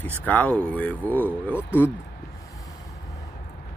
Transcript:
Fiscal, levou tudo.